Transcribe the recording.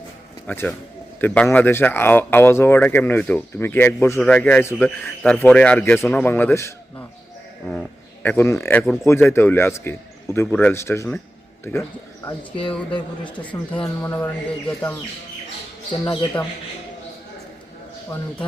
আচ্ছা, তো বাংলাদেশে আওয়া যাওয়াটা কেমনে হইতো? তুমি কি এক বছর আগে আইছো, তারপরে আর গেছো না বাংলাদেশ? না। ও, এখন এখন কই যাইতে হইলে আজকে উদয়পুর রেল স্টেশনে ঠিক আছে? আজকে উদয়পুর স্টেশন থেকে মনে করেন যে যেতাম চেন্নাই যেতাম, ওখান।